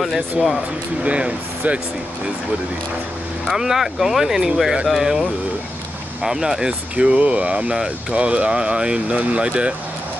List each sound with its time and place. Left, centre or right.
0.0 s speech: centre
1.0 s speech: right
3.4 s speech: centre
7.0 s speech: right